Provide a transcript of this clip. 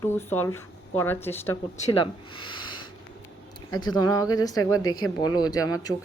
Solve করার চেষ্টা করছিলাম। আচ্ছা, তোমরা আমাকে জাস্ট একবার দেখে বলো যে আমার চোখ।